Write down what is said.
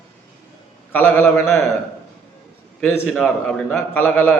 கலகலவென பேசினார் அப்படின்னா கலகல.